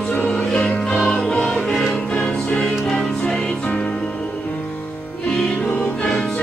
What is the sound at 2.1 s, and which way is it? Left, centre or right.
Music, centre.